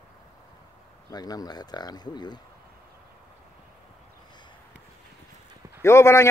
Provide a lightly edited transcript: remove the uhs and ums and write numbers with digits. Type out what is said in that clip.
Meg nem lehet állni. Húj, húj. Jó van, anya!